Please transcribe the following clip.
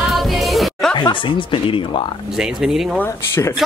Hey, Zane's been eating a lot. Zane's been eating a lot? Shit.